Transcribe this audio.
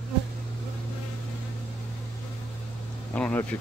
I don't know if you